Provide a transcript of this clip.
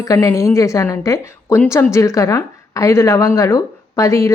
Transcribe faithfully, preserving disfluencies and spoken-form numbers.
ఇక్కడ నేను ఏం చేశానంటే కొంచెం జీలకర్ర, ఐదు లవంగాలు, పది.